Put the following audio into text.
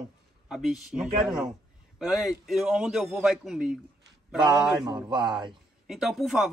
A bichinha. Não quero não. Onde eu vou, vai comigo. Vai, mano, vai. Então, por favor.